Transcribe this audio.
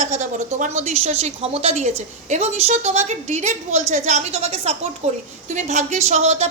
দেখাতে পারো। তোমার মধ্যে ঈশ্বর সেই ক্ষমতা দিয়েছে এবং ঈশ্বর তোমাকে ডিরেক্ট বলছে যে আমি তোমাকে সাপোর্ট করি, তুমি ভাগ্যের সহায়তা।